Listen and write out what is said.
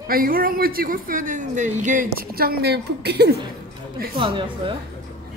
아, 이런 걸 찍었어야 되는데 이게 직장 내 폭행. 그거 아니었어요?